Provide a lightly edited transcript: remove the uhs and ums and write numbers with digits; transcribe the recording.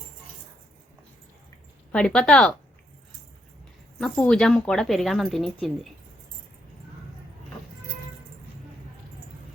పడిపోతావు. మా పూజమ్మ కూడా పెరుగన్నం తినేసింది.